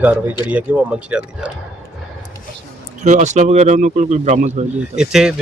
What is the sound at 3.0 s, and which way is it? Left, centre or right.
Speech, right.